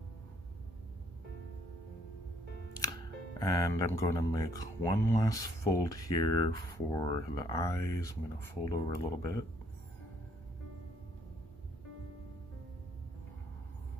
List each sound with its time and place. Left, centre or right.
3.3 s speech: centre